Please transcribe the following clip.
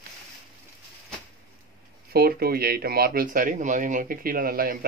428 marble saree. இந்த மாதிரி உங்களுக்கு கீழே நல்லா.